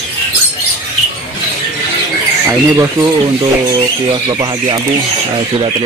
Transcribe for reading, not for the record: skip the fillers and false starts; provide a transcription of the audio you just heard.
Nah, ini bosku untuk kios Bapak Haji Abu sudah.